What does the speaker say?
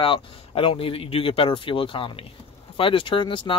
out. I don't need it. You do get better fuel economy. If I just turn this knob